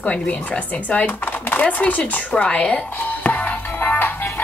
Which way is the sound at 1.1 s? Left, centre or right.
Left.